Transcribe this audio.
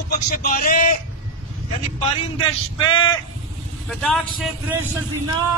Παξε μπαρέ, yani parinde shpe, pedakše tresha zina.